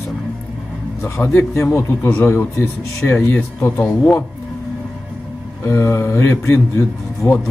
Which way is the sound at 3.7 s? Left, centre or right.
Centre.